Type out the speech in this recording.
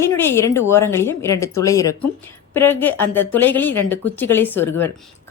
கல்லினுடைய இரண்டு ஓரங்களிலும் இரண்டு துளை இருக்கும். பிறகு அந்த துளைகளில் இரண்டு குச்சிகளை சொருகுவர்.